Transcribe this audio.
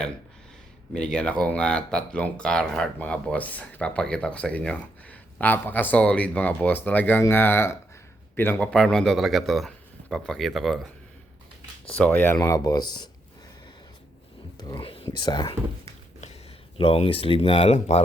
Binigyan ako ng tatlong Carhartt, mga boss. Ipapakita ko sa inyo. Napaka-solid, mga boss. Talagang pinangpa-farm lang daw talaga to. Papakita ko. So ayan, mga boss. Ito, isa. Long sleeve nga lang para.